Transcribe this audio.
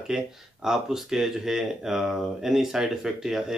कि आप उसके जो है any side effect या।